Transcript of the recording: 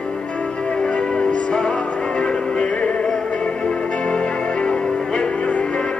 It's hard to bear when you're